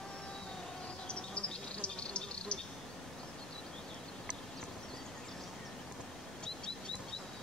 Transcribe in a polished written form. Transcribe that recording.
(no speech)